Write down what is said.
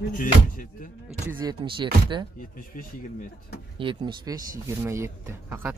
377 377 75 27. 75 27. Faqat.